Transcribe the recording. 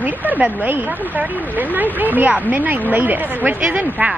We didn't go to bed late. 11:30, midnight maybe? Yeah, midnight latest, which isn't bad.